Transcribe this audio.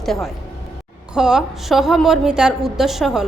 হয়। খ. সহমর্মিতার উদ্দেশ্য হল।